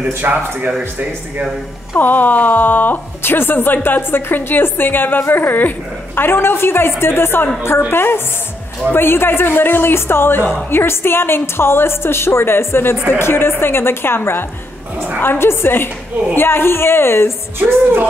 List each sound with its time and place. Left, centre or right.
0.2 s speech: right
2.0 s a woman's voice: left
17.6 s music: right